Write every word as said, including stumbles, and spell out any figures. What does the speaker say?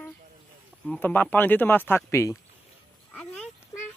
পানিতে তো মাছ থাকবেই।